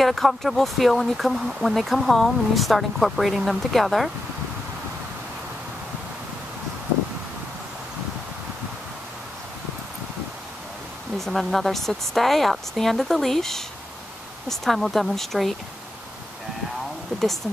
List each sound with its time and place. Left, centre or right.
0.0 s speech: centre
11.1 s speech: centre